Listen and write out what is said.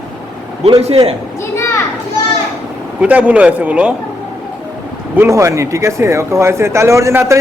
ভুল হয়েছে? কোথায় ভুল হয়েছে বলো? ভুল হয়নি, ঠিক আছে, ওকে হয়েছে। তাহলে ওর জন্য।